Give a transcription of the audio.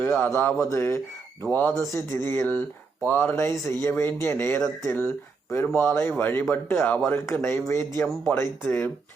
அதாவது துவாதசி திதியில் பாரணை செய்ய வேண்டிய நேரத்தில் பெருமாளை வழிபட்டு அவருக்கு நைவேத்தியம் படைத்து.